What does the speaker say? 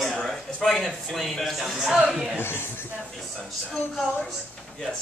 It's probably gonna have flames down the side. Oh, yeah. Sunshine. School colors? Yes.